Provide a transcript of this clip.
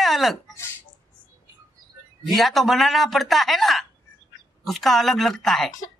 अलग दिया तो बनाना पड़ता है ना, उसका अलग लगता है।